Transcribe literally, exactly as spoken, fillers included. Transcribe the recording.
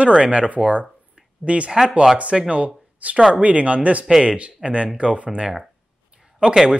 Literary metaphor, these hat blocks signal start reading on this page and then go from there. Okay, we've